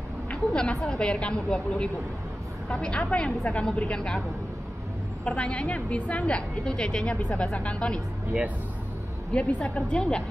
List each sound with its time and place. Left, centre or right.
0.3 s a woman's voice: centre
5.2 s a woman's voice: centre
9.3 s a woman's voice: centre